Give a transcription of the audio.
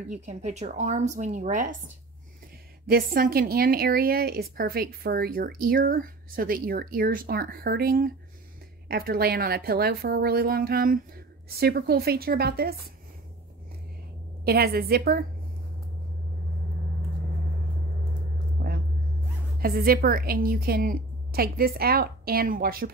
You can put your arms when you rest. This sunken in area is perfect for your ear so that your ears aren't hurting after laying on a pillow for a really long time. Super cool feature about this. It has a zipper. Wow. Has a zipper, and you can take this out and wash your